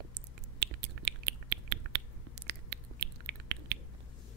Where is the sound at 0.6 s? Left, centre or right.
Right.